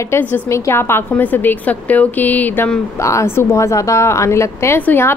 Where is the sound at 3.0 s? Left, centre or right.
Left.